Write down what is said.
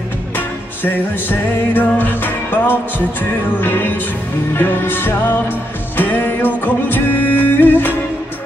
谁和谁都保持距离，心里有笑，也有恐惧。